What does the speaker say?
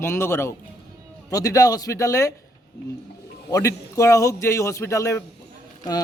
বন্ধ করা হোক। প্রতিটা হসপিটালে অডিট করা হোক যে এই হসপিটালে।